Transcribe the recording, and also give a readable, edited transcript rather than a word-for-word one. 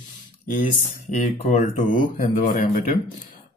Is equal to എന്ത് പറയാൻ പറ്റും?